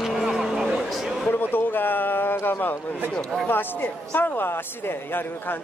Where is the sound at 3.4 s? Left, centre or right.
Left.